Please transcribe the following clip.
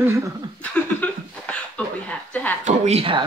But we have to have But we have.